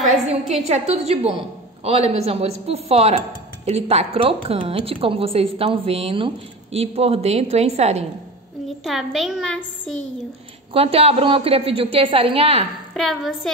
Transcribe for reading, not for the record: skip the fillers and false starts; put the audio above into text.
Cafezinho quente é tudo de bom. Olha, meus amores, por fora ele tá crocante, como vocês estão vendo. E por dentro, hein, Sarinha? Ele tá bem macio. Enquanto eu abro um, eu queria pedir o quê, Sarinha? Pra você.